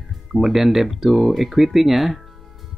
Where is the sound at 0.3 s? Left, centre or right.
Centre.